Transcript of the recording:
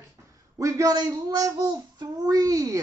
We've got a level 3.